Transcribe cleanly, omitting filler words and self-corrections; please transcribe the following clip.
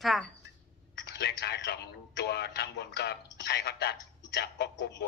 ค่ะ เลขท้ายสองตัวทั้งบนก็ให้เขาตัดจับก็กลุ่มบ